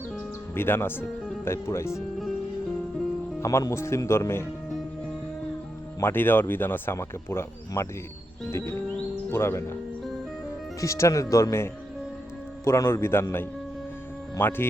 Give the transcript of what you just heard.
বিধান আছে, তাই পুড়াইছে। আমার মুসলিম ধর্মে মাটি দেওয়ার বিধান আছে, আমাকে পুরা মাটি দিবে, পোড়াবে না। খ্রিস্টানের ধর্মে পোড়ানোর বিধান নাই, মাটি।